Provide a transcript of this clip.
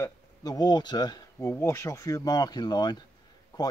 The water will wash off your marking line quite